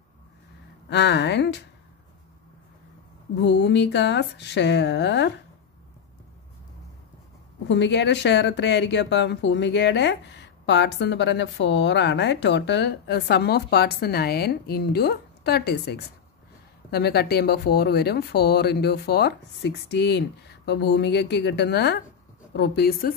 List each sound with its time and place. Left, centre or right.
0.8 s speech: left
3.4 s speech: left
7.6 s a woman's voice: left